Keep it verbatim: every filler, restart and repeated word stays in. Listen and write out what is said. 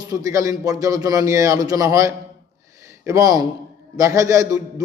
প্রস্তুতিকালীন পর্যালোচনা নিয়ে আলোচনা হয় এবং দেখা যায়।